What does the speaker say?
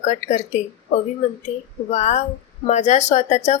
Cut करते. अवी म्हणते, wow, माझा स्वतःचा.